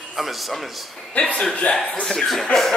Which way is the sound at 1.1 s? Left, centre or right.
Left.